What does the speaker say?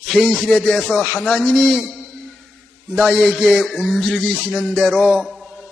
현실에 대해서 하나님이 나에게 움직이시는 대로.